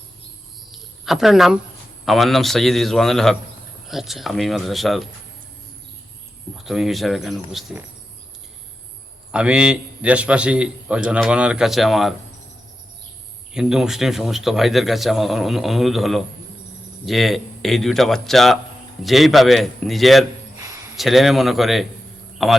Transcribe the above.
আপনার নাম? আমার নাম সৈয়দ রিজওয়ানুল হক। আচ্ছা। আমি মাদ্রাসার মুহতামিম হিসাবে এখানে উপস্থিত। আমি দেশবাসী ও জনগণের কাছে, আমার হিন্দু মুসলিম সমস্ত ভাইদের কাছে আমার অনুরোধ হলো যে এই দুইটা বাচ্চা যেই পাবে নিজের ছেলে মেয়ে মনে করে। আমার।